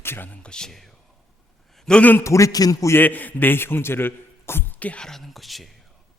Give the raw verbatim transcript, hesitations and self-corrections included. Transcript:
돌이키라는 것이에요. 너는 돌이킨 후에 네 형제를 굳게 하라는 것이에요.